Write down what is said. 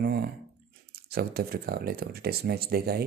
South ඇෆ්‍රිකාවල. එතකොට test match 2යි.